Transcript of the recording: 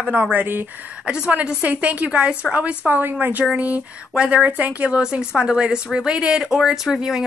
Haven't already. I just wanted to say thank you guys for always following my journey, whether it's ankylosing spondylitis related or it's reviewing.